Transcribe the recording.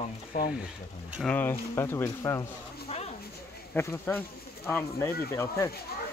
싸운 곳이다. Battle with France. After France, maybe they attack.